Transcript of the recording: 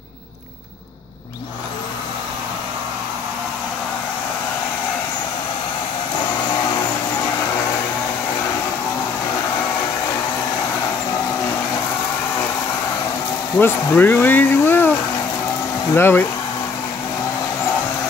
Works really well. Love it.